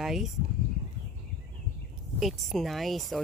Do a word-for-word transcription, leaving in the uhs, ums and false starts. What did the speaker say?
Guys, it's nice.